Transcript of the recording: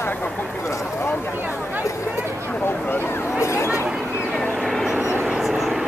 Kijk maar, komt hij eraan.